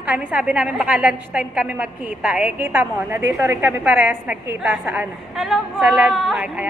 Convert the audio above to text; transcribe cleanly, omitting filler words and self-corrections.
Kami sabi namin baka lunchtime kami magkita. Eh, kita mo, na dito rin kami parehas nagkita sa ano, Hello po. sa landmark. Ayan.